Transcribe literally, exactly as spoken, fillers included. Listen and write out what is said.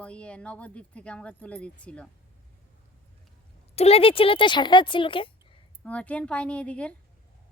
ইয়ে নবদ্বীপ থেকে আমাকে তুলে দিচ্ছিল। তুলে দিচ্ছিল তো সারা রাত ছিল কে? ট্রেন পাইনি এদিকের।